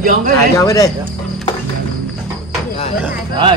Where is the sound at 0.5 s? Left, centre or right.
Centre.